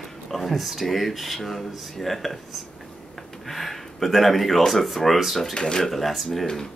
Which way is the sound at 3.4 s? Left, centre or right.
Centre.